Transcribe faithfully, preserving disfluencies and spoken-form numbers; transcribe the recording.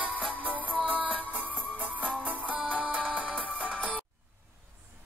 Mùa hoa không ơi.